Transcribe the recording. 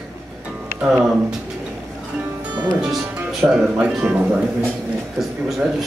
Why don't I just try the mic cable, don't you think? Because it was registered.